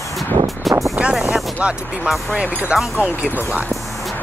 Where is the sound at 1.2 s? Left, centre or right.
Centre.